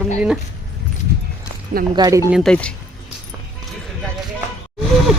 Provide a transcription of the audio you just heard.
ನಮ್ಮ ಗಾಡಿ ಇಲ್ಲಿ ನಿಂತೈತ್ರಿ.